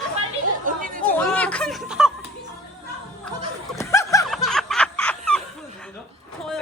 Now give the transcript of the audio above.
언니 큰.